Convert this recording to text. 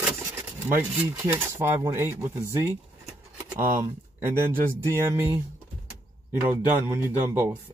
Mike D Kicks 518 with a Z. And then just DM me, you know, done when you've done both.